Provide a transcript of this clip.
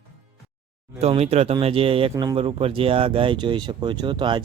તો મિત્રો, તમે જે એક નંબર ઉપર જે આ ગાય જોઈ શકો છો, તો આ.